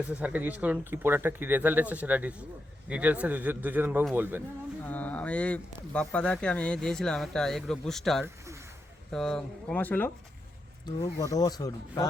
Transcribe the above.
স্যারকে জিজ্ঞেস করুন কি প্রোডাক্টটা কী রেজাল্ট এসেছে, সেটা ডিটেলসে দুজন বাবু বলবেন। আমি বাপ্পাদাকে আমি দিয়েছিলাম একটা এগ্রো বুস্টার, তো কমাস হলো? তো গত বছর।